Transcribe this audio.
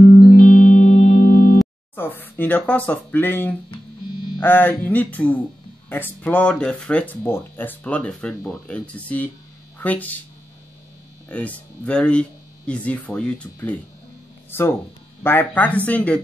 In the course of playing, you need to explore the fretboard, and to see which is very easy for you to play. So by practicing the